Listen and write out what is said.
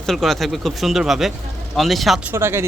করা থাকবে খুব সুন্দরভাবে। অনলি 700 টাকায়।